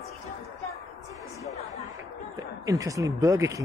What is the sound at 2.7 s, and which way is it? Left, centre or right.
Speech, centre.